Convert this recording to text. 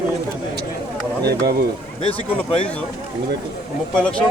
బాబు basic ఉన్న price 30 లక్షలు.